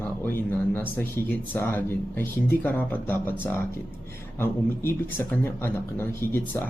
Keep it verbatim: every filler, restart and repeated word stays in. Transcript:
O ina na sa higit sa akin ay hindi karapat-dapat sa akin. Ang umiibig sa kanyang anak ng higit sa